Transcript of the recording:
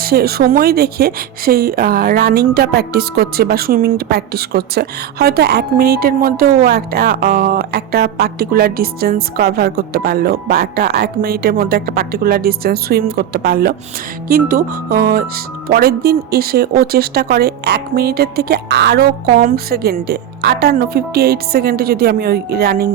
সে সময় দেখে সেই রানিংটা প্র্যাকটিস করছে বা সুইমিংটা প্র্যাকটিস করছে। হয়তো 1 মিনিটের মধ্যে ও একটা particular distance cover করতে পারলো বা একটা 1 মিনিটের মধ্যে একটা particular distance swim করতে পারলো, কিন্তু পরের দিন এসে ও চেষ্টা করে 1 মিনিটের থেকে আরও কম সেকেন্ডে, 58, 58 সেকেন্ডে যদি আমি ওই রানিং।